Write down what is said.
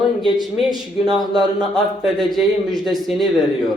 Geçmiş günahlarını affedeceği müjdesini veriyor.